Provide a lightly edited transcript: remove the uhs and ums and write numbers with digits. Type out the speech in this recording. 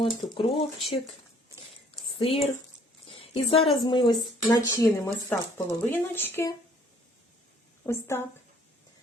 От укропчик, сир. І зараз ми ось начинимо ось так половиночки. Ось так.